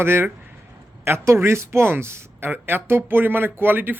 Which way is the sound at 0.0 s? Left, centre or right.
Right.